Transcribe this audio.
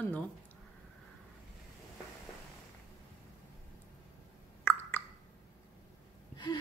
No?